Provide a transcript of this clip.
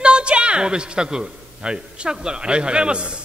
のんちゃん。神戸市北区。はい。北区からありがとうございます。